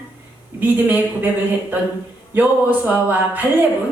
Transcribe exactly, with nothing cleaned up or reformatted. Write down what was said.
믿음의 고백을 했던 여호수아와 갈렙은.